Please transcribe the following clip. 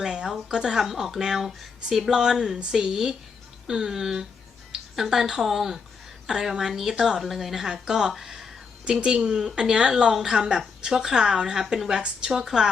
แล้วก็จะทำออกแนวสีบลอนด์สี น้ำตาลทองอะไรประมาณนี้ตลอดเลยนะคะ ก็ จริงๆ อันเนี้ยลองทำแบบชั่วคราวนะคะ เป็นแว็กซ์ชั่วคราว